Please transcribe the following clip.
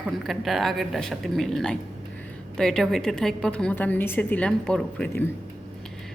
এখনকারটা আগেরটার সাথে মিল নাই। তো এটা হইতে থাক, প্রথমত আমি নিচে দিলাম, পর উপরে দিম।